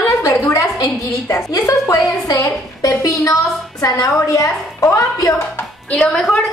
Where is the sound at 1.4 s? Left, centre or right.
Left.